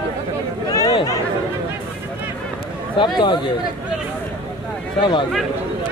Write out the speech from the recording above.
सब तो आ गए, सब आ गए।